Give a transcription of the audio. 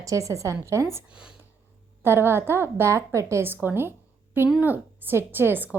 చేసేసాను ఫ్రెండ్స్. తర్వాత బ్యాక్ పెట్టేసుకొని పిన్ను సెట్ చేసుకో.